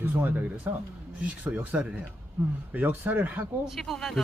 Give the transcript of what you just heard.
죄송하다 그래서 휴식소 역사를 해요. 역사를 하고 15만.